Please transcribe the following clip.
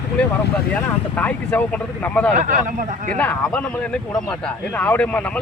வரக்கூடாது. ஏன்னா அந்த தாய்க்கு சேவை பண்றதுக்கு நம்ம தான் இருக்கோம். ஏன்னா அவன் நம்மளை என்னைக்கு விட மாட்டா. ஏன்னா ஆவுடையம்மா நம்மள.